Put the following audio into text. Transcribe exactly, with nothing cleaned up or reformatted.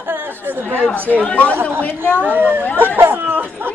On the window?